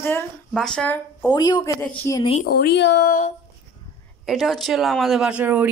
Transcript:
বাসার ওরিওকে দেখিয়ে নেই। ওরিও, এটা হচ্ছে আমাদের বাসার ওরিও।